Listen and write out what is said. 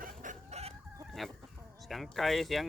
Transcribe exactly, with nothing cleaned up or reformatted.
ครับเสียงไก่เสียง